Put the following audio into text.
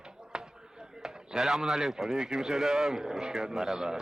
Selamun aleyküm. Aleykümselam. Hoş geldiniz. Merhaba.